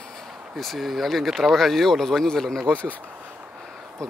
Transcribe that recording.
Y si alguien que trabaja allí o los dueños de los negocios, pues.